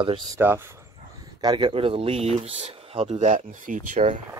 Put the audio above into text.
Other stuff. Got to get rid of the leaves. I'll do that in the future.